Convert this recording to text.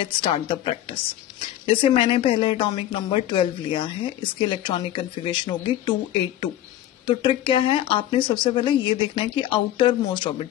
Let's start the practice. जैसे मैंने पहले एटॉमिक नंबर 12 लिया है, इसकी इलेक्ट्रॉनिक कॉन्फ़िगरेशन होगी 282। तो ट्रिक क्या है, आपने सबसे पहले ये देखना है कि outer most orbit.